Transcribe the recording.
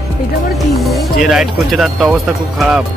যে রাইড করছে তার তো অবস্থা খুব খারাপ।